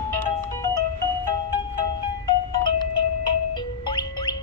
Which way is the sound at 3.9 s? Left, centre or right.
Centre.